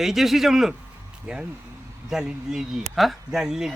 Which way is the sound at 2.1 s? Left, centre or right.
Centre.